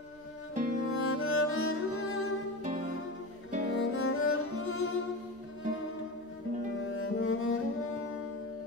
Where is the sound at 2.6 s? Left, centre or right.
Right.